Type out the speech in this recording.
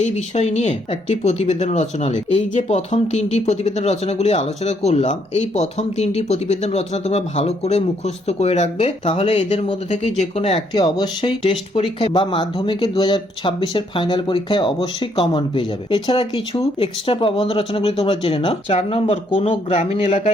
এই বিষয় নিয়ে একটি প্রতিবেদন রচনা লেখ। এই যে প্রথম তিনটি প্রতিবেদন রচনাগুলি আলোচনা করলাম, এই প্রথম তিনটি প্রতিবেদন রচনা তোমরা ভালো করে মুখস্থ করে রাখবে, তাহলে এদের মধ্যে থেকে যে কোনো একটি অবশ্যই টেস্ট পরীক্ষায় বা মাধ্যমিকে 2026-এর ফাইনাল পরীক্ষায় অবশ্যই কমন পেয়ে যাবে। এছাড়া কিছু এক্সট্রা প্রবন্ধ রচনাগুলি তোমরা জেনে নাও। 4 নম্বর, কোনো গ্রামীণ এলাকায়।